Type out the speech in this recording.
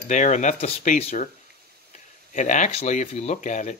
There, and that's the spacer. It actually, if you look at it,